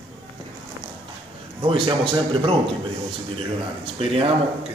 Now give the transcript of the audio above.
Noi siamo sempre pronti per i consigli regionali, speriamo che